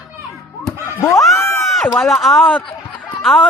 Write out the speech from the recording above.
Boy! Wala, out. Out.